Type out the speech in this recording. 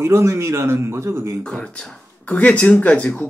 이런 의미라는 거죠, 그게. 그러니까. 그렇죠. 그게 지금까지.